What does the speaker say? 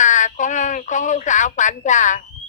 ของลูกสาวฝันจ้า